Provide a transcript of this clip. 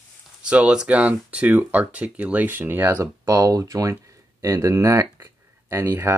So let's get on to articulation. He has a ball joint in the neck, and he